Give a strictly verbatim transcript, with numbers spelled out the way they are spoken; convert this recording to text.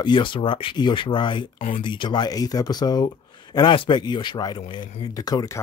Io Shirai, Io Shirai on the July eighth episode. And I expect Io Shirai to win. Dakota Kai.